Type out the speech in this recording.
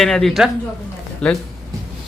అది ఇట్రా లేదు.